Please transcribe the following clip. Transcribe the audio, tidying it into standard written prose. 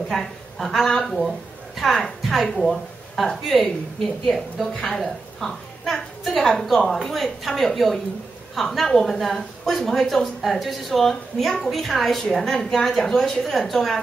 开阿拉伯、泰国、粤语、缅甸，我们都开了。好，那这个还不够啊，因为他没有诱因。好，那我们呢，为什么会重视？就是说你要鼓励他来学啊，那你跟他讲说学这个很重要。